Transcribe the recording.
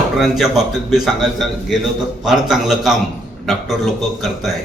डॉक्टरांच्या बाबतीत बी सांगायचं गेलो तर फार चांगलं काम डॉक्टर लोक करताय.